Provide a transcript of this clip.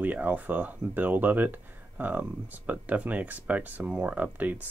Alpha build of it, but definitely expect some more updates.